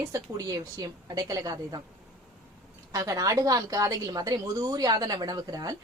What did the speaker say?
பேசக்கூடிய விஷயம் அடைக்கல காதை தான். ஆக நாடுகாண் காதையில் மதுரை முதூர் யாதன வினவுகிறாள்.